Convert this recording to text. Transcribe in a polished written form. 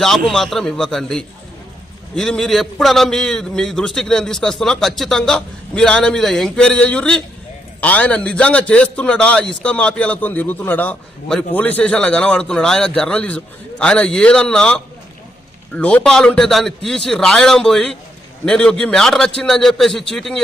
Job మాత్రం ఇవ్వకండి. ఇది మీరు ఎప్పుడైనా మీ దృష్టికి నేను తీసుకొస్తున్నా. ఖచ్చితంగా మీరు ఆయన మీద ఎంక్వైరీ చేయుర్రి. ఆయన నిజంగా చేస్తున్నాడా, ఇసుక మాఫియాలతో తిరుగుతున్నాడా, మరి పోలీస్ స్టేషన్లో కనబడుతున్నాడా, ఆయన జర్నలిజం, ఆయన ఏదన్నా లోపాలుంటే దాన్ని తీసి రాయడం పోయి నేను ఈ మ్యాటర్ వచ్చిందని చెప్పేసి చీటింగ్.